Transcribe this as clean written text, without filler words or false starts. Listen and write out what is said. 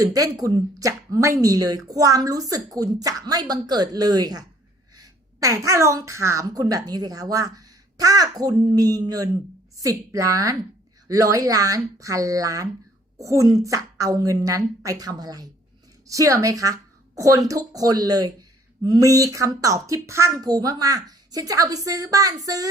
นเต้นคุณจะไม่มีเลย ความรู้สึกคุณจะไม่บังเกิดเลยค่ะ แต่ถ้าลองถามคุณแบบนี้สิคะว่า ถ้าคุณมีเงิน10 ล้าน100 ล้าน1,000 ล้าน คุณจะเอาเงินนั้นไปทำอะไร เชื่อไหมคะ คนทุกคนเลย มีคำตอบที่พรั่งพรูมากๆ ฉันจะเอาไปซื้อบ้านซื้อ